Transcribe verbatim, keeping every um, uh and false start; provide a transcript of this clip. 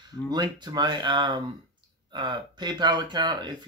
Link to my um, uh, PayPal account if